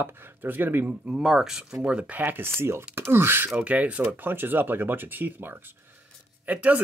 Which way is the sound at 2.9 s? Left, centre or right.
Right.